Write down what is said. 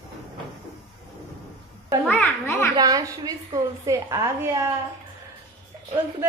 रुद्रांश भी स्कूल से आ गया। उसने।